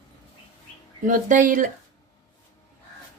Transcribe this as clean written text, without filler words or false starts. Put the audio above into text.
నొద్దయిల్.